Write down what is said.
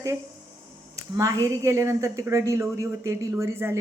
ते माहेरी गेल्यानंतर तिकडं डिलिव्हरी होते. डिलिव्हरी झाले.